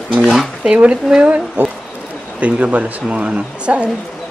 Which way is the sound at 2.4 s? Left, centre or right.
Right.